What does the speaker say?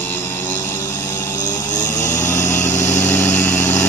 (no speech)